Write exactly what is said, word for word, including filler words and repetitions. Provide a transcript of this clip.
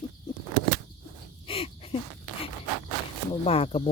บ่บ้าก็บ่